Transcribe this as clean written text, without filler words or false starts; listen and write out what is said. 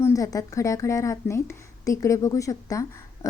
होऊन जातात, खड्या खड्या राहत नाहीत. तिकडे बघू शकता.